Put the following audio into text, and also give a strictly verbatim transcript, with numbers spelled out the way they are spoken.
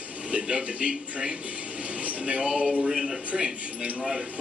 They dug a deep trench, and they all were in a trench, and then right across.